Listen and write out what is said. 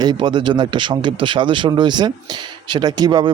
এই পদের জন্য একটা সংক্ষিপ্ত সাজেশন রয়েছে, সেটা কিভাবে।